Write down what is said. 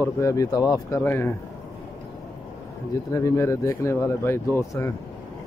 पे अभी तवाफ़ कर रहे हैं। जितने भी मेरे देखने वाले भाई दोस्त हैं।